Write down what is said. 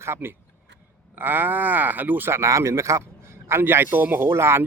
ครับนี่ ดูสระน้ำเห็นไหมครับ อันใหญ่โตมโหฬาร